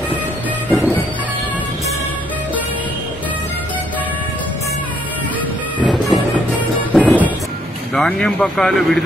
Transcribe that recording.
ధాన్యం బకాయిలు విడుదల.